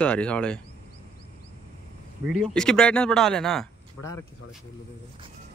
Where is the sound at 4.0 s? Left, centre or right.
Left.